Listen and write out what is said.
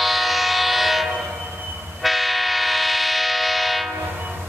(no speech)